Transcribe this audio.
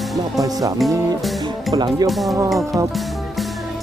รอบบ่าย 3นี้ฝรั่งเยอะมากครับ